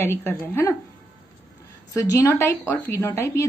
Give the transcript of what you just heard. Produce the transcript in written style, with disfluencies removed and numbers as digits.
Carry कर रहे हैं, है ना। सो जीनोटाइप और फिनोटाइप ये